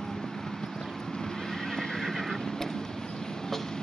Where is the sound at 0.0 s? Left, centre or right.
Centre.